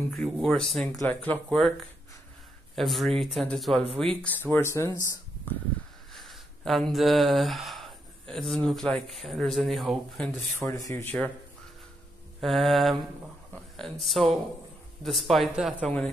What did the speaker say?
Worsening like clockwork. Every 10 to 12 weeks it worsens, and it doesn't look like there's any hope for the future. And so, despite that, I'm going to